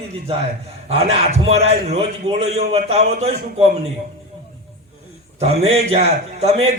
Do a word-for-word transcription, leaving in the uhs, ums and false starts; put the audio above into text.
થાય. અને હાથમાં રાઈ રોજ ગોળીઓ બતાવો તો શું કોમ નહીં. તમે જ્યાં તમે.